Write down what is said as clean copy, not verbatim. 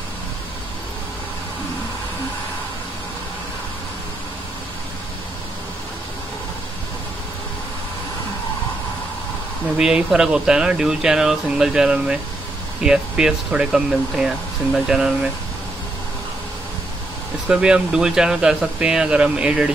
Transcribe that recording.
में भी यही फ़र्क होता है ना ड्यूल चैनल और सिंगल चैनल में, कि FPS थोड़े कम मिलते हैं सिंगल चैनल में। इसको भी हम डुअल चैनल कर सकते हैं अगर हम 8 8।